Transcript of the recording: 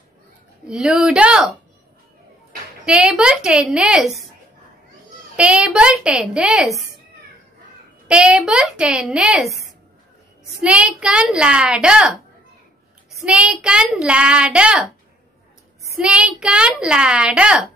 Ludo. Table tennis. Table tennis. Table tennis. Snake and ladder. Snake and ladder. Snake and ladder.